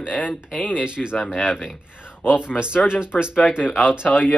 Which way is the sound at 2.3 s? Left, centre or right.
Right.